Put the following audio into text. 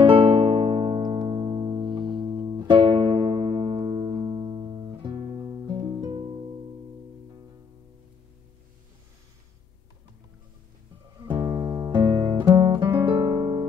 (no speech)